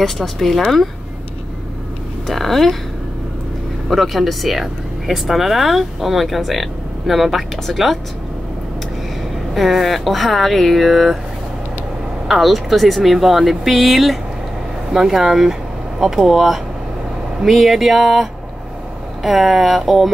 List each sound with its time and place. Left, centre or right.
0.0 s speech: centre
2.2 s speech: centre
3.9 s speech: centre
9.5 s speech: centre
12.3 s speech: centre
14.9 s speech: centre